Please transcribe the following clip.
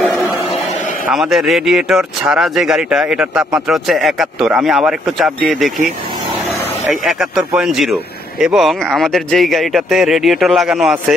আমাদের রেডিয়েটর ছাড়া যে গাড়িটা, এটার তাপমাত্রা হচ্ছে 71। আমি আবার একটু চাপ দিয়ে দেখি, এই 71.0। এবং আমাদের যেই গাড়িটাতে রেডিয়েটর লাগানো আছে,